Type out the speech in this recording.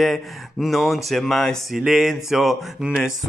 Non c'è mai silenzio, nessuno.